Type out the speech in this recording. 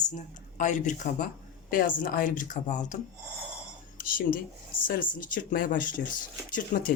Ayrı bir kaba, beyazını ayrı bir kaba aldım. Şimdi sarısını çırpmaya başlıyoruz. Çırpma teli.